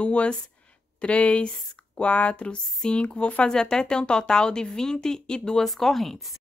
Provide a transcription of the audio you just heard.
2, 3, 4, 5, vou fazer até ter um total de 22 correntes.